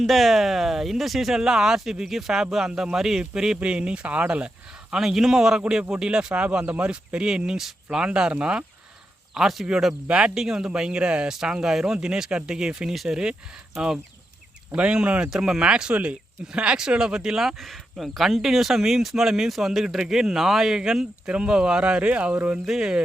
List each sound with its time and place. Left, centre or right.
0.0 s speech: centre; by 4.5 s right
4.9 s speech: centre; by 8.6 s right
9.3 s speech: centre
10.3 s speech: centre
14.7 s speech: right
22.6 s speech: centre